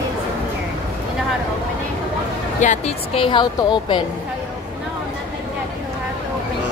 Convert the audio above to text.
It's in here. You know how to open it? Yeah, teach Kay how to open. No, not like that. You have to open it.